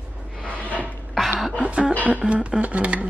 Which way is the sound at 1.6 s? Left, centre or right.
Right.